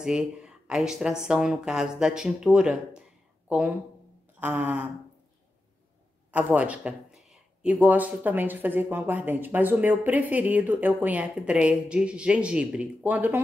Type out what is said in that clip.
Fazer a extração, no caso da tintura, com a vodka. E gosto também de fazer com aguardente. Mas o meu preferido é o conhaque Dreher de gengibre. Quando não